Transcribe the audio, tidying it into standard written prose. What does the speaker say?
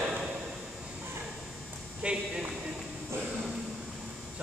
Kate and.